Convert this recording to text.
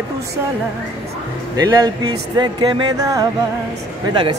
Tus alas, del alpiste que me dabas. ¿Verdad que